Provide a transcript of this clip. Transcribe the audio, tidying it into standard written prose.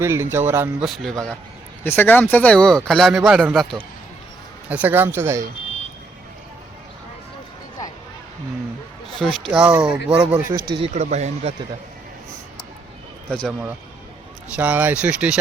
बिल्डिंगच्या वर आम्ही बसलोय बघा. हे सगळं आमचंच आहे हो, खाली आम्ही भाड्यानं राहतो. हे सगळं आमचंच आहे. सृष्टी हो बरोबर, सृष्टीची इकडं बहीण राहते त्याच्यामुळं शाळा आहे सृष्टी.